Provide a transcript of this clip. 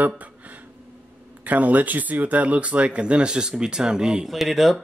Up, kind of let you see what that looks like, and then it's just gonna be time to eat. Plate it up.